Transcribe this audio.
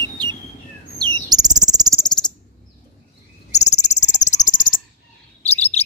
(no speech)